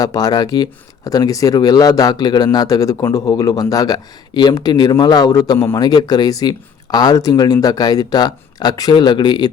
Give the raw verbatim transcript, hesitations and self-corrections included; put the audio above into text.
ಪಾರಾಗಿ ತನಗೆ ಸೇರುವ ಎಲ್ಲ ದಾಖಲೆಗಳನ್ನು ತೆಗೆದುಕೊಂಡು ಹೋಗಲು ಬಂದಾಗ ಎಂ ಟಿ ನಿರ್ಮಲಾ ಅವರು ತಮ್ಮ ಮನೆಗೆ ಕರೆಯಿಸಿ ಆರು ತಿಂಗಳಿನಿಂದ ಕಾಯ್ದಿಟ್ಟ ಅಕ್ಷಯ್ ಲಗಡಿ.